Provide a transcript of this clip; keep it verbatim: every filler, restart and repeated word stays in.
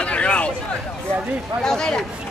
La hoguera.